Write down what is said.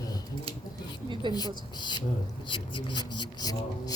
위밴 버전. 네, 그치.